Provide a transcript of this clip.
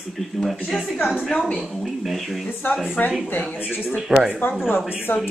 With this new epidemic. She hasn't gotten to know me. Only measuring It's not a friend thing. It's just that this bungalow was so